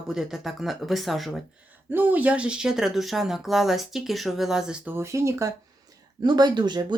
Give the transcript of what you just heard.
Будете так висаджувати. Ну, я ж щедра душа наклала стільки, що вилазить з того фініка. Ну, байдуже.